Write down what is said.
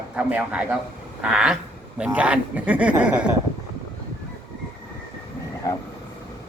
ถ้าแมวหายก็หาเหมือนกัน นี่นะครับ